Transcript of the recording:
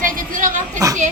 자, 이제 들어가, 택시에.